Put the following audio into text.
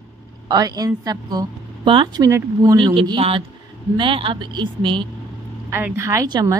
और इन सबको 5 मिनट भून लूँगी। के बाद मैं अब इसमें 2.5 चम्मच।